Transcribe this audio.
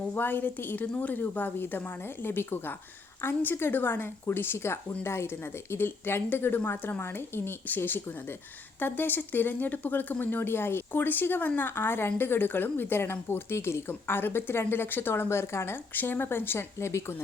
3200 രൂപ വീതമാണ് ലഭിക്കുക. 5 ഗഡുവാണ് കുടിശ്ശിക ഉണ്ടായിരുന്നത്. ഇതിൽ 2 ഗഡു മാത്രമാണ് ഇനി ശേഷിക്കുന്നത്. തദ്ദേശ തിരഞ്ഞെടുപ്പുകൾക്ക് മുന്നോടിയായി കുടിശ്ശിക വന്ന ആ 2 ഗഡുക്കളും വിതരണം പൂർത്തീകരിക്കും. 62 ലക്ഷത്തോളം പേർക്കാണ് ക്ഷേമ പെൻഷൻ ലഭിക്കുന്നത്.